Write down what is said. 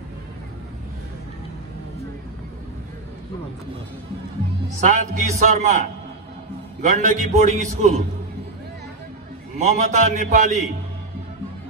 Sadhki Sharma, Gandaki boarding school. Mamata Nepali.